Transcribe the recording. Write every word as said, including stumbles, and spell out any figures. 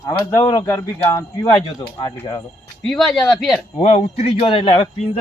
હવે જવું ગરબી ગાવાનું પીવા ગયો તો આટલી ઘડા તો. પીવા જતા ફેર. હવે ઉતરી ગયો એટલે હવે પીન.